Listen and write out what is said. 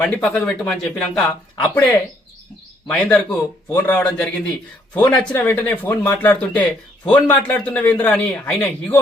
బండి పక్కకు పెట్టమని చెప్పినాక అప్పుడే మహేందర్కు ఫోన్ రావడం జరిగింది. ఫోన్ వచ్చిన వెంటనే ఫోన్ మాట్లాడుతుంటే ఫోన్ మాట్లాడుతున్న వేంద్ర అని ఆయన ఇగో.